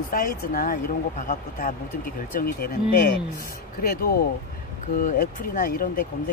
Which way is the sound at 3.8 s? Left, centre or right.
Left.